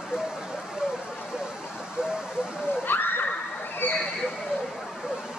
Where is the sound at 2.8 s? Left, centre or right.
Left.